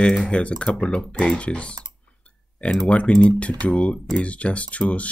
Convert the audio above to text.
Has a couple of pages, and what we need to do is just to